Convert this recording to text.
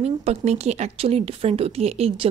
पकने की actually different होती है, एक।